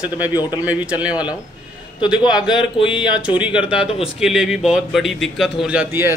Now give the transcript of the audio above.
तो मैं भी होटल में भी चलने वाला हूँ। तो देखो, अगर कोई यहाँ चोरी करता है तो उसके लिए भी बहुत बड़ी दिक्कत हो जाती है।